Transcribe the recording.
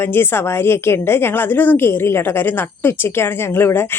വഞ്ചി സവാരിയൊക്കെ ഉണ്ട്. ഞങ്ങൾ അതിലൊന്നും കയറിയില്ല കേട്ടോ. കാര്യം നട്ടുച്ചയ്ക്കാണ് ഞങ്ങളിവിടെ.